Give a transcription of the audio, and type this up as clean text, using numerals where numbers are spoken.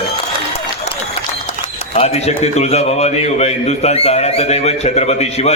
आदिशक्ती तुळजा भवानी, उभ्या हिंदुस्थान आराध्य दैवत छत्रपती शिवाजी.